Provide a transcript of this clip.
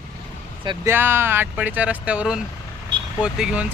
सध्या आटपाडीच्या रस्त्यावरून पोती घेऊन.